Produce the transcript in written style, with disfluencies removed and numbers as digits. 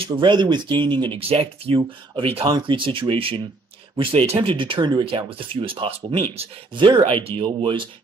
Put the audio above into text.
But rather with gaining an exact view of a concrete situation, which they attempted to turn to account with the fewest possible means. Their ideal was